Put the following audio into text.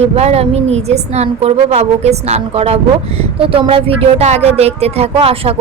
এবার আমি নিজে স্নান করব, বাবুকে স্নান করাবো। তো তোমরা ভিডিওটা আগে দেখতে থাকো, আশা।